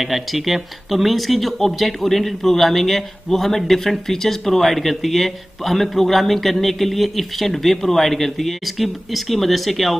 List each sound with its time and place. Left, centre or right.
0.0 s speech: centre